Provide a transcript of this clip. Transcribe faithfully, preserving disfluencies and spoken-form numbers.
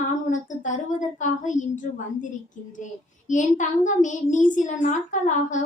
நான் உனக்கு தருவதற்காக இன்று வந்திருக்கின்றேன். என் தங்கமே, நீ சில நாட்களாக.